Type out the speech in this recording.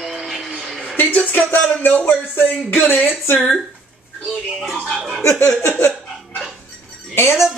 He just comes out of nowhere saying, good answer. Good answer. Anna.